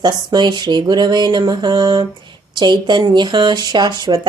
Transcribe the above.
तस्मै श्रीगुरवे नमः। चैतन्यः शाश्वत।